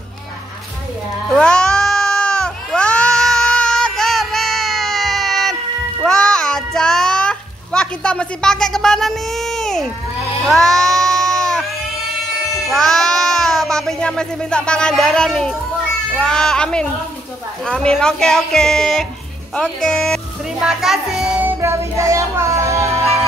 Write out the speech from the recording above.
Wow, wah keren. Wah, Aca. Wah, kita mesti pakai kemana nih? Wah, wah, papinya masih minta Pangandaran nih. Wah, amin. Amin. Oke, oke. Oke. Terima kasih Brawijaya.